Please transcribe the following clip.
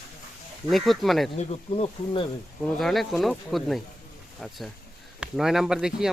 নিখুঁত মানের, নিখুঁত, কোনো খুন নাই ভাই। কোনো ধরনের কোনো খুঁত নেই। আচ্ছা, 9 নাম্বার দেখি।